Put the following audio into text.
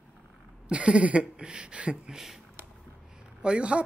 Are you happy?